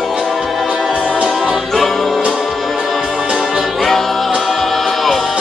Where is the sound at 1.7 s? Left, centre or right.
Centre.